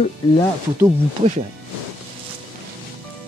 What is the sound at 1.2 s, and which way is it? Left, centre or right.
Speech, right.